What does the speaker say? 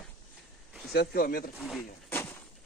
60 километров ебеню.